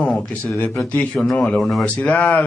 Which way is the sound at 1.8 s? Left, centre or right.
Centre.